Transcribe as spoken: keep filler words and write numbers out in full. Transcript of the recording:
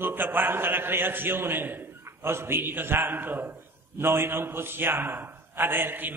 Tutta quanta la creazione, o Spirito Santo, noi non possiamo averti.